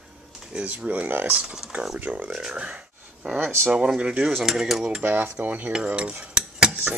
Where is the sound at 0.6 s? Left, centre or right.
Right.